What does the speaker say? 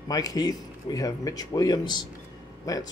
Mike Heath. We have Mitch Williams, Lance